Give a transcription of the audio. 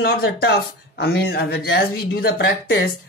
Not the tough. I mean, as we do the practice,